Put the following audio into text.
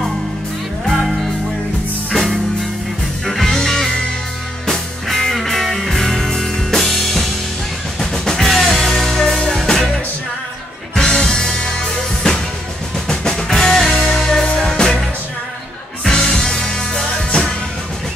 I could wait. Anticipation, anticipation, the dream.